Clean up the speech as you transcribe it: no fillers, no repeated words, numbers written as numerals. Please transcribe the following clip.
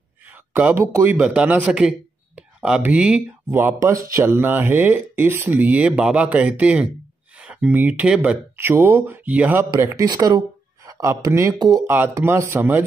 कब कोई बता ना सके। अभी वापस चलना है, इसलिए बाबा कहते हैं मीठे बच्चों यह प्रैक्टिस करो, अपने को आत्मा समझ।